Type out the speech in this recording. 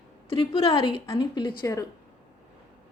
త్రిపురారి అని పిలిచారు.